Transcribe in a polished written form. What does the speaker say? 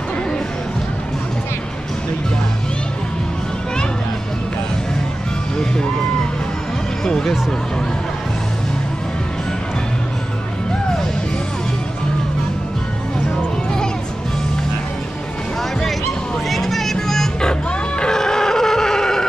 또 오겠어. 또 오겠어. All right. Say goodbye, everyone.